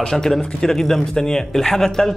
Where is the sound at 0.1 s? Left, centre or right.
Centre.